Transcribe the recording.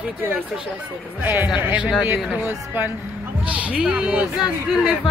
Video it, she said. Every day close pan. Jesus deliver.